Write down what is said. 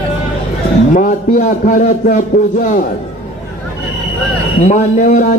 माती आखाड्याचं पूजन मान्यवर.